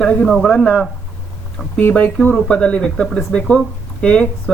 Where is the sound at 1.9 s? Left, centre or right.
Left.